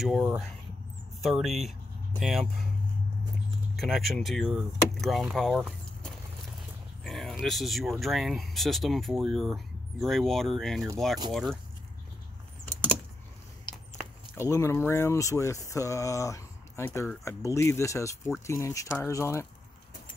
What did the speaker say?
Your 30 amp connection to your ground power. And this is your drain system for your gray water and your black water. Aluminum rims with, I believe this has 14-inch tires on it.